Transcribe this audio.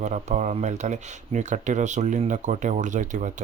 ಅವರಪ್ಪ ಅವ್ರ ಅಮ್ಮ ಹೇಳ್ತಾಳೆ, ನೀವು ಕಟ್ಟಿರೋ ಸುಳ್ಳಿಂದ ಕೋಟೆ ಒಡೆದೋಯ್ತು ಇವತ್ತು.